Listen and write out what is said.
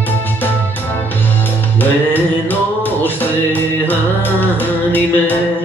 Le nostre anime.